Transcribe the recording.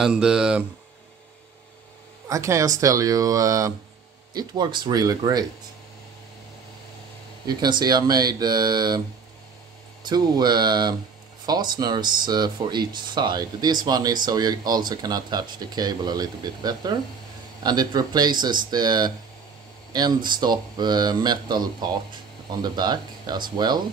And I can just tell you, it works really great. You can see I made two fasteners for each side. This one is so you also can attach the cable a little bit better, and it replaces the Endstop metal part on the back as well.